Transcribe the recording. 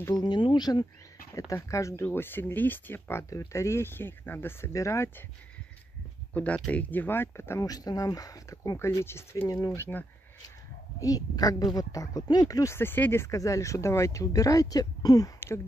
Был не нужен. Это каждую осень листья, падают орехи, их надо собирать, куда-то их девать, потому что нам в таком количестве не нужно. И как бы вот так вот. Ну и плюс соседи сказали, что давайте убирайте.